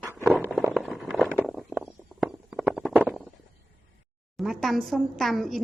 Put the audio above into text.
มาตำส้มตำอิ